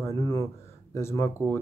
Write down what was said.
کانونو، د ځمکو.